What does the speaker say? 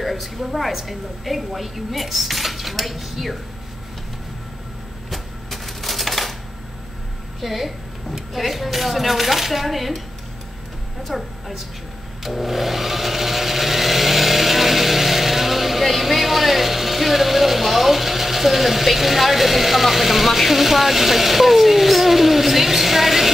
Aebleskiver rise, and the egg white you missed. It's right here. Okay. Okay, so now we got that in. That's our icing sugar. Yeah, you may want to do it a little low so then the baking powder doesn't come up like a mushroom cloud. Just like Yeah, same strategy.